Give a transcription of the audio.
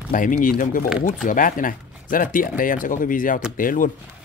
70.000 cho một cái bộ hút rửa bát như này, rất là tiện. Đây em sẽ có cái video thực tế luôn.